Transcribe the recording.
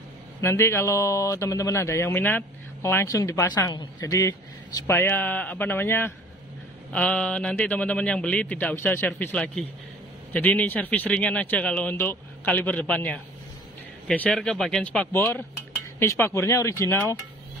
Nanti kalau teman-teman ada yang minat, langsung dipasang. Jadi supaya apa namanya, nanti teman-teman yang beli tidak usah servis lagi. Jadi ini servis ringan aja kalau untuk kaliper depannya. Geser ke bagian spakbor. Ini spakbornya original.